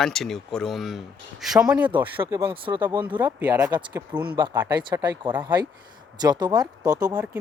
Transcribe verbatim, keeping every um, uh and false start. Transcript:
Continue করুন। সম্মানীয় দর্শক এবং শ্রোতা বন্ধুরা, পেয়ারা গাছকে প্রুন বা কাটাই ছাঁটাই করা হয় যতবার ততবার।